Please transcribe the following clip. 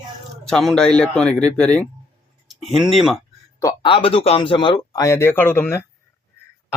Chamunda electronic repairing હિન્દીમાં. તો આ બધું કામ છે મારું. અહીંયા દેખાડું તમને.